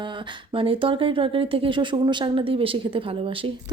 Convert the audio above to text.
মানে তরকারি টরকারি থেকে এসব শুকনো শাকনা দিয়ে বেশি খেতে ভালোবাসি। তো।